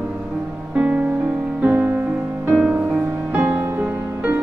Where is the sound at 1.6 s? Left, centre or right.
Right.